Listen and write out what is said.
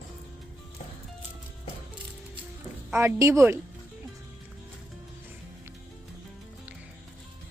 അടിപൊളി.